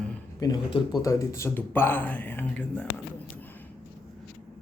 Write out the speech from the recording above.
Pinahotel po tayo dito sa Dubai. Ang ganda.